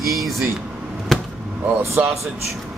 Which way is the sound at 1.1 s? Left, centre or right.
Centre.